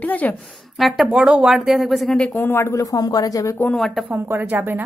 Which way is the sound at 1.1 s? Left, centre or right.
Centre.